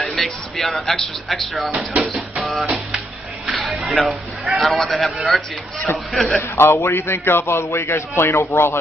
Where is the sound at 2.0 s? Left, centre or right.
Centre.